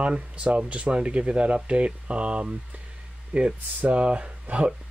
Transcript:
So just wanted to give you that update. It's about